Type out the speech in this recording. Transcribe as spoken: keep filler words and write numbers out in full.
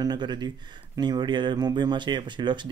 નગર દીવની વડી અદાલત મુંબઈમાં છે. પછી લક્ષદ્વીપ.